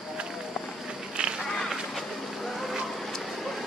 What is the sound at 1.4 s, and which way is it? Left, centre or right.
Duck, centre.